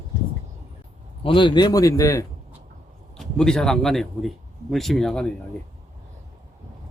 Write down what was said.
오늘 네 물인데 물이 잘 안 가네요. 물이 물심이 약하네요. 약이.